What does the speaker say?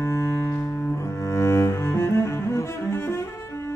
(no speech)